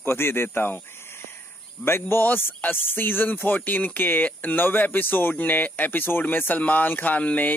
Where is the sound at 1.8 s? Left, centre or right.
Left.